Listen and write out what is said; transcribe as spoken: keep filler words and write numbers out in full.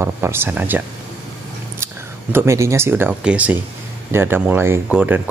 persen aja. Untuk M A C D-nya sih udah oke sih. Dia ada mulai golden.